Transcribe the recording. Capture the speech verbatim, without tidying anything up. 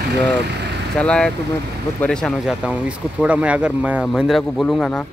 चलाया तो मैं बहुत परेशान हो जाता हूँ। इसको थोड़ा मैं अगर महिंद्रा को बोलूँगा ना।